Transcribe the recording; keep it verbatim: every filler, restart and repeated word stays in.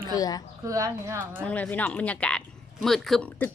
เกลือ เครือนี่น้อง มึงเลยพี่น้องบรรยากาศมืดครึ้มตึก